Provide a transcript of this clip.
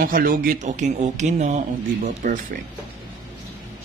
Kalugit, okay okay na, o di ba perfect.